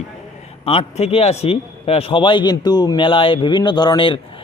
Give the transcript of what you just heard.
8 থেকে 80 সবাই কিন্তু মেলায় বিভিন্ন ধরনের।